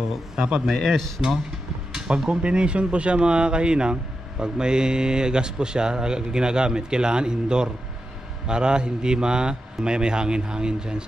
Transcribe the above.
Dapat may S, no? Pag combination po siya mga kahinang, pag may gas po siya ginagamit, kailangan indoor para hindi may hangin-hangin dyan.